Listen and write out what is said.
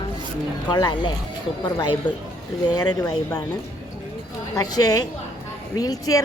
കൊള്ളാം അല്ലേ? Super vibe, വേറൊരു വൈബാണ്. പക്ഷേ വീൽ ചെയർ.